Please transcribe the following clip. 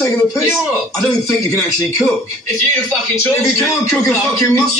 Taking the piss. You are. I don't think you can actually cook. If you fucking talk If you can't cook a fucking mussel.